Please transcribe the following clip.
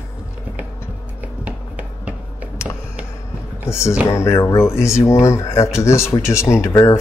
This is going to be a real easy one. After this, we just need to verify.